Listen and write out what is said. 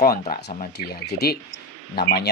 Kontrak sama dia. Jadi namanya.